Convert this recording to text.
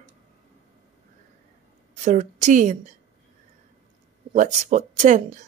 13. Let's put 10.